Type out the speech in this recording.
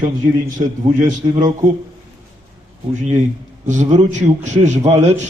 1920 roku. Później zwrócił Krzyż Waleczny.